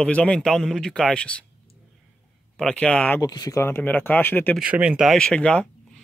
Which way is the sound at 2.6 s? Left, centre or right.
Centre.